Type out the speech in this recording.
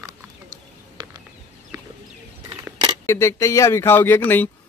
ये देखते ही अभी खाओगे कि नहीं।